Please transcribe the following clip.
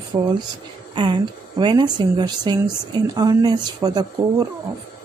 Falls, and when a singer sings in earnest for the core of.